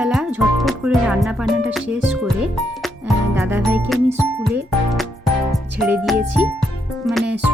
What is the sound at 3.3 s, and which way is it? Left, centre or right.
Speech, centre.